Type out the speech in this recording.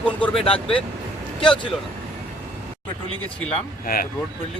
Phone করবে, ডাকবে, কেউ ছিল না। পেট্রোলিংয়ে ছিলাম। হ্যাঁ। Road patrolling.